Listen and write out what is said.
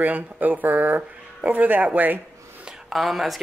Room over that way. I was